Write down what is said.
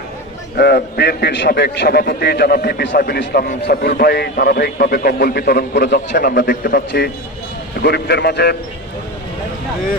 বিএনপির সাবেক সভাপতি জনাব ভিপি সাইফুল ইসলাম সাইফুল ভাই ধারাবাহিকভাবে কম্বল বিতরণ করে যাচ্ছেন। আমরা দেখতে পাচ্ছি গরিবদের মাঝে।